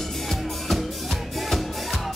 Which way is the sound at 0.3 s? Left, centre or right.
Centre.